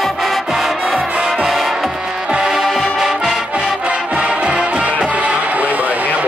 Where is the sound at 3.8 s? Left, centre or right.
Right.